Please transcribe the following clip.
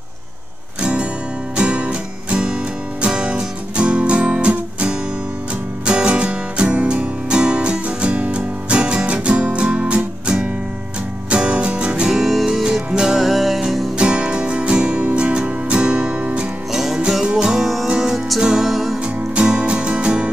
Midnight on the water.